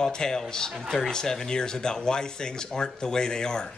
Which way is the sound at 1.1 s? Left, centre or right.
Centre.